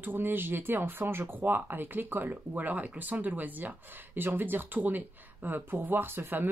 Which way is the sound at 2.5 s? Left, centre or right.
Right.